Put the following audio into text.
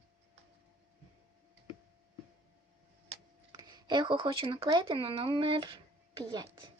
Я його хочу наклеїти на номер 5.